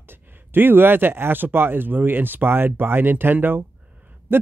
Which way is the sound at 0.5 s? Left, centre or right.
Right.